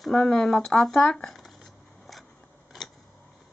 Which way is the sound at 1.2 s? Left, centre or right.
Centre.